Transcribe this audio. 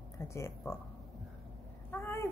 가지 예뻐. 아이.